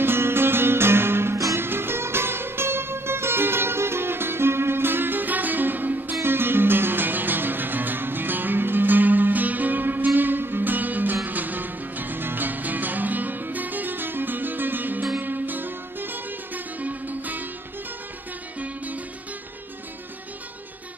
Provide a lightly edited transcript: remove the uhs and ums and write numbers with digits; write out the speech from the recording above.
(no speech)